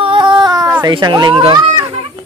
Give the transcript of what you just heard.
Sa isang linggo.